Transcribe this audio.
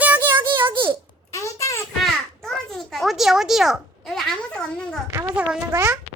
여기, 여기, 여기. 아니, 일단은 가. 떨어지니까. 어디, 어디요? 여기 아무 색 없는 거. 아무 색 없는 거요?